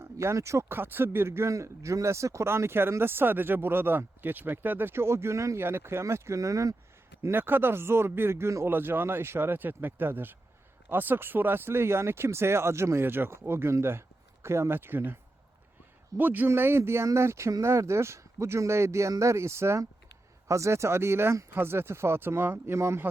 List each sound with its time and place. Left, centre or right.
0.0 s speech: right
0.7 s speech: right
5.5 s speech: right
7.3 s speech: right
8.7 s speech: right